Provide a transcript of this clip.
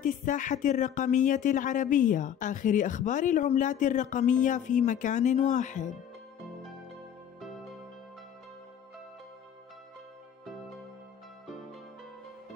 الساحة الرقمية العربية، آخر أخبار العملات الرقمية في مكان واحد.